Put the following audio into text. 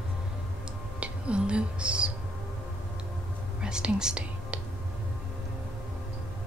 To a loose resting state.